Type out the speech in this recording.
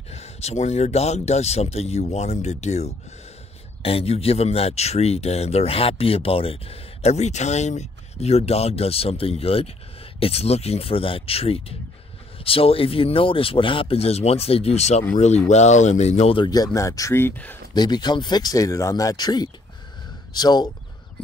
So when your dog does something you want him to do, and you give him that treat and they're happy about it, every time your dog does something good, it's looking for that treat. So if you notice, what happens is once they do something really well and they know they're getting that treat, they become fixated on that treat. So